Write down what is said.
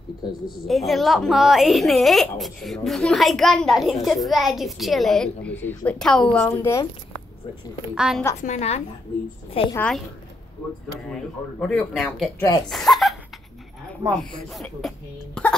There's a lot more in it. But my granddad is just there, just chilling with towel round him. And that's my nan. Say hi. Hurry up now, get dressed. Come on.